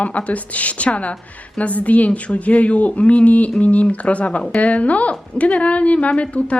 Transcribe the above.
A to jest ściana na zdjęciu. Jeju, mini, mini mikrozawał. No, generalnie mamy tutaj.